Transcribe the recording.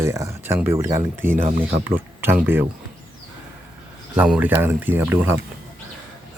ช่างเบลบริการถึงที่นะครับนี่ครับรถช่างเบล เรามาบริการถึงที่ครับดูครับ